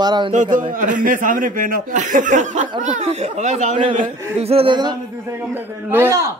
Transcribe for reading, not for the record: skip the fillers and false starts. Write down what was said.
तो अरे मैं सामने पहनो, हमारे सामने दूसरे दे देना, दूसरे कपड़े पहनो।